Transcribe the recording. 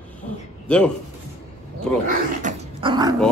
Deu? Pronto.